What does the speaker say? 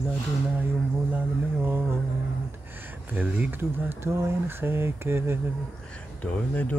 לאדוני ומהולל מאוד, ולגדולתו אין חקר. דור לדור.